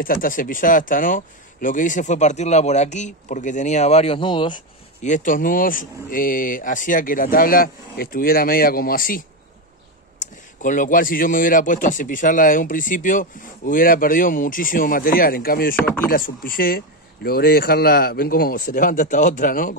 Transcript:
Esta está cepillada, esta no. Lo que hice fue partirla por aquí porque tenía varios nudos y estos nudos hacía que la tabla estuviera media como así. Con lo cual, si yo me hubiera puesto a cepillarla desde un principio, hubiera perdido muchísimo material. En cambio, yo aquí la cepillé, logré dejarla, ven cómo se levanta esta otra, ¿no?